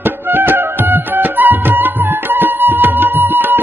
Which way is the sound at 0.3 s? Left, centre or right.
Right.